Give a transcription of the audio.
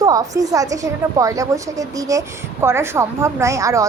Office আছে, সেজন্য পয়লা বৈশাখের দিনে করা সম্ভব নয়। আর।